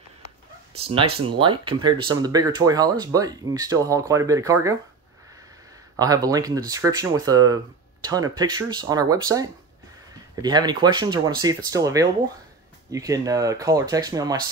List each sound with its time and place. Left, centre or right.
0.7 s speech: centre
5.9 s speech: centre